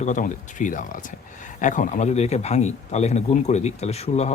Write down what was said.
কত আমাদের 3 দেওয়া আছে। এখন আমরা যদি একে ভাঙি, তাহলে এখানে গুণ করে দিই, তাহলে 16।